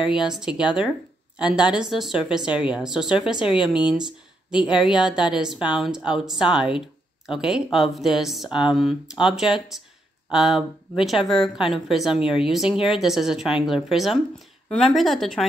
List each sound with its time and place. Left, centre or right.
0.3 s speech: centre
3.3 s speech: centre
3.6 s speech: centre